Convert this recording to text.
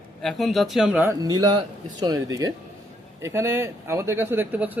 এখন যাচ্ছি আমরা নীলা স্টোনের দিকে। এখানে আমাদের কাছে দেখতে পাচ্ছেন।